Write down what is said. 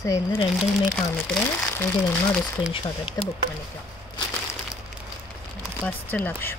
So இதில் ரெண்டையுமே காமிக்கிறேன். இது வேணுமா ஒரு ஸ்க்ரீன்ஷாட் எடுத்து புக் பண்ணிக்கலாம். ஃபஸ்ட்டு.